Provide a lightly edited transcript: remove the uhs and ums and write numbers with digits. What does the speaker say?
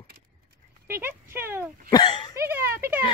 Pikachu! Pika, Pika!